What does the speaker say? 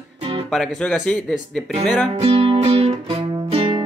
Para que se oiga así, de primera.